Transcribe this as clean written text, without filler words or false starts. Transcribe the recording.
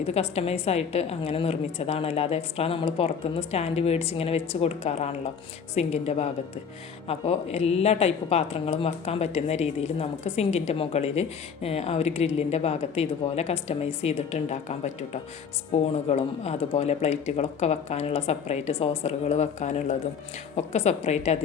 ഇത് കസ്റ്റമൈസായിട്ട് അങ്ങനെ നിർമ്മിച്ചതാണ്. അല്ലാതെ എക്സ്ട്രാ നമ്മൾ പുറത്തുനിന്ന് സ്റ്റാൻഡ് മേടിച്ച് ഇങ്ങനെ വെച്ച് കൊടുക്കാറാണല്ലോ സിങ്കിന്റെ ഭാഗത്ത്. അപ്പോൾ എല്ലാ ടൈപ്പ് പാത്രങ്ങളും വെക്കാൻ പറ്റുന്ന രീതിയിൽ നമുക്ക് സിങ്കിന്റെ മുകളിൽ ആ ഒരു ഗ്രില്ലിന്റെ ഭാഗത്ത് ഇതുപോലെ കസ്റ്റമൈസ് ചെയ്തിട്ട് ഉണ്ടാക്കാൻ പറ്റും കേട്ടോ. സ്പൂണുകളും അതുപോലെ പ്ലേറ്റുകളൊക്കെ വെക്കാനുള്ള സെപ്പറേറ്റ്, സോസറുകൾ വെക്കാനുള്ളതും ഒക്കെ സെപ്പറേറ്റ്.